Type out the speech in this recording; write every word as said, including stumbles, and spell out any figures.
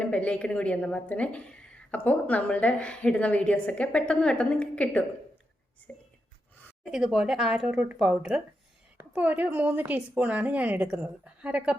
Bell icon കൂടി അമർത്തണേ. അപ്പോൾ നമ്മളുടെ ഇടുന്ന വീഡിയോസൊക്കെ പെട്ടെന്ന് പെട്ടെന്ന് നിങ്ങൾക്ക് കിട്ടും. ശരി. ഇതുപോലെ ആരോ റൂട്ട് പൗഡർ ഇപ്പോൾ ഒരു മൂന്ന് ടീസ്പൂണാണ് ഞാൻ എടുക്കുന്നത്. അരക്കപ്പ്.